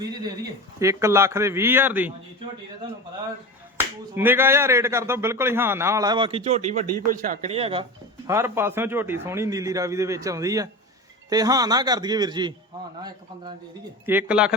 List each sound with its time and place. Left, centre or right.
0.0 s speech: centre
3.8 s speech: centre
8.3 s speech: centre